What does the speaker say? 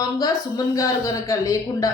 గా సుమన్ గారు గనక లేకుండా.